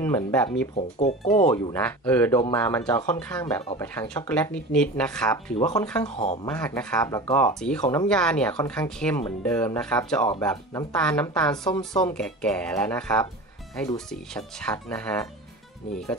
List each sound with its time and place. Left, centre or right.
0.0 s speech: centre
0.7 s speech: left
1.7 s speech: centre
6.0 s speech: centre
6.5 s speech: centre
8.1 s speech: centre